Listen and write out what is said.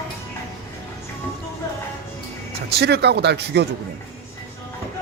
자, 7을 까고 날 죽여줘, 그냥.